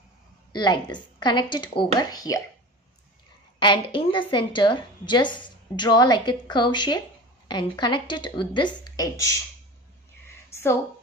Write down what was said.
Like this, connect it over here. And in the center, just draw like a curve shape and connect it with this edge. So